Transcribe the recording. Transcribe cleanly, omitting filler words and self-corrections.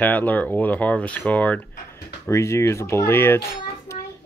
Tattler or the Harvest Guard reusable lids.